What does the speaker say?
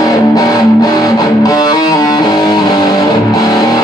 (no speech)